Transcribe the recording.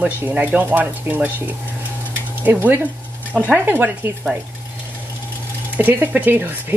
Mushy, and I don't want it to be mushy. It would, I'm trying to think what it tastes like. It tastes like potatoes,